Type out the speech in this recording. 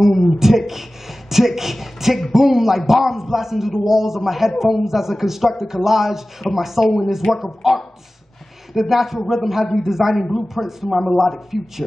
Boom, tick, tick, tick, boom, like bombs blasting through the walls of my headphones as I construct a collage of my soul in this work of art. The natural rhythm has me designing blueprints to my melodic future.